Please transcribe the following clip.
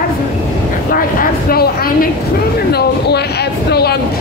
Like as though I'm a criminal or as though I'm